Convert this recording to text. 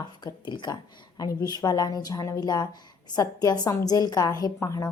माफ करतील का आणि विश्वाला आणि जान्हवीला सत्य समजेल का, हे पाहणं.